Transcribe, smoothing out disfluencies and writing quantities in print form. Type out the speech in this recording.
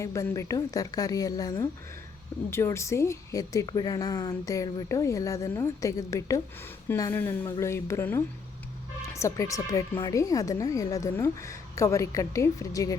ಬಂದುಬಿಟ್ಟು ತರಕಾರಿ ಎಲ್ಲನೂ ಜೋಡಿಸಿ ಎತ್ತಿಟ್ಬಿಡೋಣ ಅಂತ ಹೇಳ್ಬಿಟ್ಟು ಎಲ್ಲದನ್ನು ತೆಗೆದುಬಿಟ್ಟು ನಾನು ನನ್ನ ಮಗಳು ಇಬ್ಬರೂ ಸಪ್ರೇಟ್ ಸಪ್ರೇಟ್ ಮಾಡಿ ಅದನ್ನು ಎಲ್ಲದನ್ನು ಕವರಿಗೆ ಕಟ್ಟಿ ಫ್ರಿಜ್ಜಿಗೆ.